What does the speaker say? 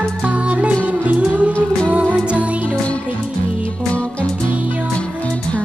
ำตาและยินดีหัวใจโดนขยี้พอกันที่ยอมเหินห่